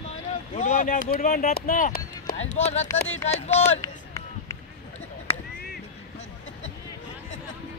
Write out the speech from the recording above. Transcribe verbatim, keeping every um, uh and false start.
Good one, yeah, good one, Ratna. Nice ball, Ratnadeep, nice ball.